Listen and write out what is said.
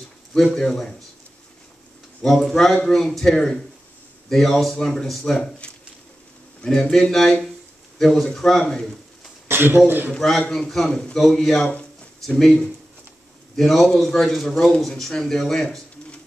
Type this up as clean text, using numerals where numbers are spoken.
With their lamps. While the bridegroom tarried, they all slumbered and slept. And at midnight there was a cry made, Behold, the bridegroom cometh, go ye out to meet him. Then all those virgins arose and trimmed their lamps.